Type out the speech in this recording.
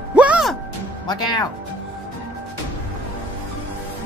Wah! Look out!